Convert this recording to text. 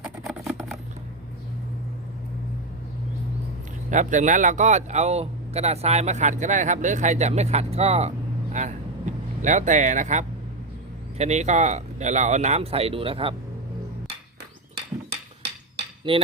ครับจากนั้นเราก็เอากระดาษทรายมาขัดก็ได้ครับ หรือใครจะไม่ขัดก็ แล้วแต่นะครับ แค่นี้ก็เดี๋ยวเราเอาน้ำใส่ดูนะครับ